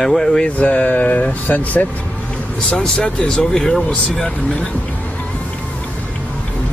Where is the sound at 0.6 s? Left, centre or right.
Left.